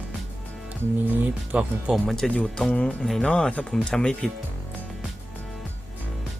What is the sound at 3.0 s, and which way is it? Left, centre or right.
Speech, centre.